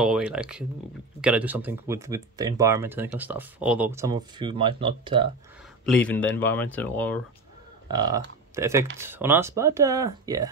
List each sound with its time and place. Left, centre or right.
0.0 s speech: centre
5.9 s speech: centre
7.9 s speech: centre